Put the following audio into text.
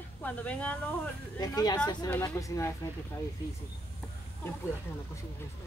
Cuando vengan los... Es que ya se hacer una cocina de frente está difícil. Yo puedo hacer una cocina de frente.